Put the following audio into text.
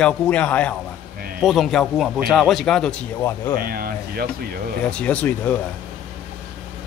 翘龟尔还好嘛，普通翘龟嘛无差，我是感觉都饲会活就好啊。嘿啊，饲了媠就好。对啊，饲了媠就好啊。